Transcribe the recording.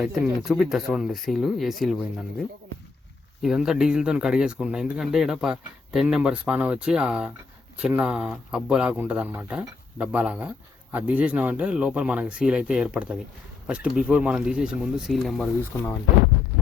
అయితే నేను చూపిస్తా చూడండి సీలు ఏ సీల్ పోయిందన్నది. ఇదంతా డీజిల్తో కడిగేసుకుంటున్నా, ఎందుకంటే ఇక్కడ 10 నెంబర్ స్పాన వచ్చి ఆ చిన్న అబ్బలాగా ఉంటుంది అనమాట, డబ్బాలాగా. అది తీసేసినామంటే లోపల మనకి సీల్ అయితే ఏర్పడుతుంది. ఫస్ట్ బిఫోర్ మనం తీసేసే ముందు సీల్ నెంబర్ చూసుకున్నామంటే.